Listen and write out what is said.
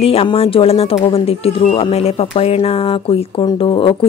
ಅಮ್ಮ ಜೋಳನ ತೊಗೊಬಂದಿಟ್ಟಿದ್ರು. ಆಮೇಲೆ ಪಪ್ಪಾಯಣ್ಣ ಕುಯ್ಕೊಂಡು.